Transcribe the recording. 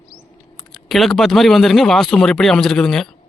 கிழக்கு பார்த்த மாதிரி வந்துருங்க. வாஸ்து முறைப்படி அமைஞ்சிருக்குதுங்க.